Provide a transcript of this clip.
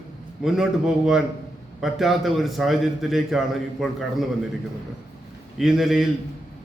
മുന്നോട്ട് പോകുവാൻ പറ്റാത്ത ഒരു സാഹചര്യത്തിലേക്കാണ് ഇപ്പോൾ കടന്നു വന്നിരിക്കുന്നത്. ഈ നിലയിൽ.